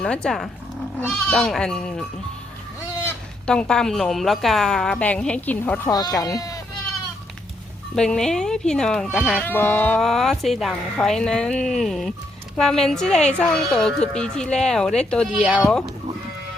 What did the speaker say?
เนาะจ้ะ ต้องปั๊มนมแล้วก็แบ่งให้กินทอๆกัน เบิ่งแหน่พี่น้องตาหักบอสีดำคอยนั้น ว่าแม่นสิได้สองตัวคือปีที่แล้วได้ตัวเดียว